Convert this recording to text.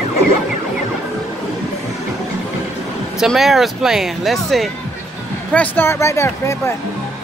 Tamara's playing. Let's see. Press start right there, red button.